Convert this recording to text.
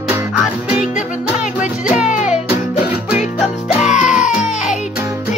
I speak different languages than you freaks on the stage.